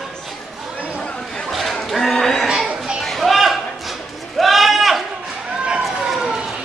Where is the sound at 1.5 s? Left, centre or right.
Centre.